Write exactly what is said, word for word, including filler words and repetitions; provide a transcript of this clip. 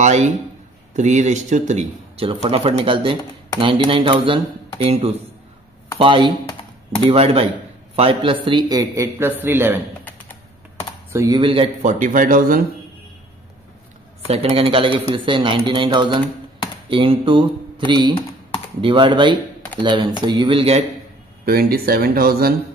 Five three raise to three. चलो फटाफट निकालते हैं। Ninety nine thousand into five divide by five plus three eight, eight plus three eleven, so you will get forty five thousand. Second का निकालेंगे फिर से ninety nine thousand into three divide by eleven, so you will get twenty seven thousand.